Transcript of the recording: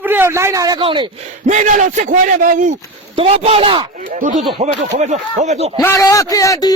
ပဒေကို လိုက်နာတဲ့ကောင်တွေ မင်းတို့လို စစ်ခွေးတွေ မဟုတ်ဘူး။ သဘောပေါက်လား။ တို့ တို့ တို့ ဟိုဘက်တို့ ဟိုဘက်တို့ ဟိုဘက်တို့။ ငါတို့က KNDO။